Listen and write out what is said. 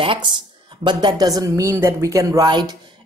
X, but that doesn't mean that we can write